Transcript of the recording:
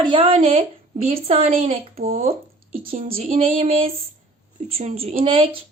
Yani bir tane inek bu. İkinci ineğimiz, üçüncü inek.